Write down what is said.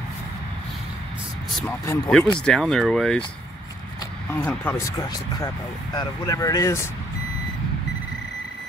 Small pinpoint. It was down there a ways. I'm gonna probably scratch the crap out of whatever it is.